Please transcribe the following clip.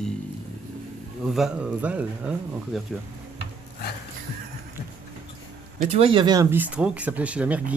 ovale, hein, en couverture. Mais tu vois, il y avait un bistrot qui s'appelait chez la mère.